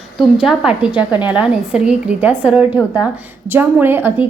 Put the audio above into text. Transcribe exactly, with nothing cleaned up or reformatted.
तुमच्या पाठीच्या कण्याला नैसर्गिकरित्या सरळ ठेवता, ज्यामुळे अधिक.